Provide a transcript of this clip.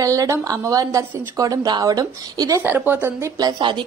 వెళ్ళడం, అమ్మవారిని దర్శించుకోవడం, రావడం ఇదే సరిపోతుంది. ప్లస్ అది.